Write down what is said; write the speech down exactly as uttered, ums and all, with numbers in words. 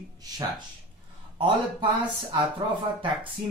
شش. حال پس اطراف تقسیم.